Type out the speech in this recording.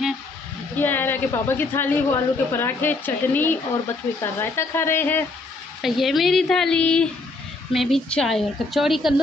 ये आयरा के पापा की थाली, वो आलू के पराठे, चटनी और बथुए का रायता खा रहे हैं। ये मेरी थाली, मैं भी चाय और कचौड़ी का।